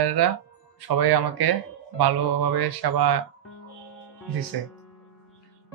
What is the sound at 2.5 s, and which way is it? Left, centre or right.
Speech, right.